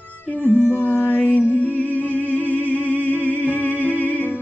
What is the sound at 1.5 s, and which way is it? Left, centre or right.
Music, right.